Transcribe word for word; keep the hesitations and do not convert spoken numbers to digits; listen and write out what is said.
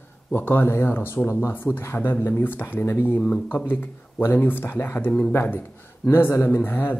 وقال: يا رسول الله، فتح باب لم يفتح لنبي من قبلك ولن يفتح لأحد من بعدك، نزل من هذا.